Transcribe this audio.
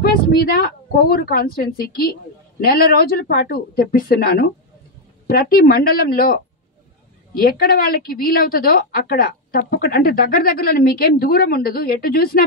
Request మీద కోవూరు కాన్స్టిట్యున్సీకి నెల రోజుల పాటు తెప్పిస్తున్నాను. ప్రతి మండలంలో ఎక్కడ వాళ్ళకి వీలవుతుందో అక్కడ తప్పకుండా, అంటే దగ్గర దగ్గరలో మీకేం దూరం ఉండదు, ఎటు చూసినా.